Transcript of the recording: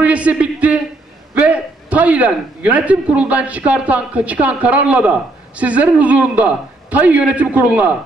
Projesi bitti ve TAİ'den, yönetim kurulundan çıkan kararla da sizlerin huzurunda TAİ Yönetim Kurulu'na